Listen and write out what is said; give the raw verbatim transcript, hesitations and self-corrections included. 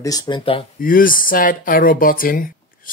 This printer, use side arrow button.